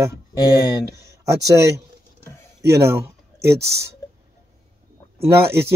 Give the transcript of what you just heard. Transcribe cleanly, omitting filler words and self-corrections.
And I'd say, you know, it's not, it's,